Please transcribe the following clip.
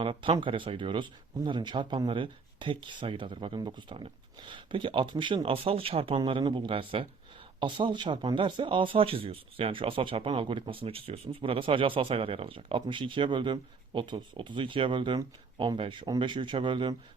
Tam kare sayı diyoruz. Bunların çarpanları tek sayıdadır. Bakın 9 tane. Peki 60'ın asal çarpanlarını bul derse, asal çarpan derse asa çiziyorsunuz. Yani şu asal çarpan algoritmasını çiziyorsunuz. Burada sadece asal sayılar yer alacak. 60'ı 2'ye böldüm, 30. 30'u 2'ye böldüm, 15. 15'i 3'e böldüm.